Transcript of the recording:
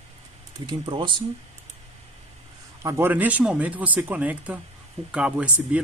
Clique em próximo. Agora, neste momento, você conecta o cabo USB.